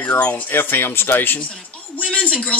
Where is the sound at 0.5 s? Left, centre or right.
Left.